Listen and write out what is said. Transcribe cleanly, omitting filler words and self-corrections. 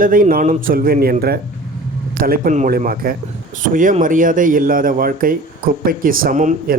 உள்ளதை நானும் சொல்வேன் என்ற தலைப்பின் மூலியமாக சுயமரியாதை இல்லாத வாழ்க்கை குப்பைக்கு சமம்.